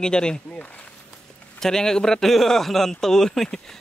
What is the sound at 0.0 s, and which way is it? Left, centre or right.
Speech, centre.